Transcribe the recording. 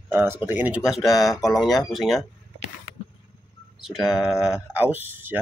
Seperti ini juga sudah kolongnya, bushingnya sudah aus ya.